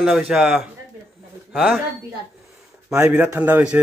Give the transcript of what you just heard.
ঠাণ্ডা পাইছা? হা? মায়ে বিৰাট ঠাণ্ডা পাইছে।